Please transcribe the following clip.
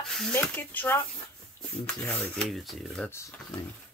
Make it drop. You can see how they gave it to you. That's the thing.